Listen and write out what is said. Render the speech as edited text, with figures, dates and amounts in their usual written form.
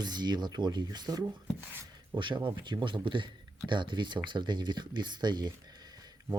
З'їла ту олію стару. Вже, мабуть, її можна буде. Да, дивіться, всередині відстає.